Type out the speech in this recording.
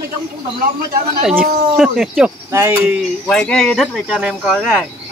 Chống cũng tùm lum hết trơn anh em ơi. Đây quay cái đít này cho anh em coi cái.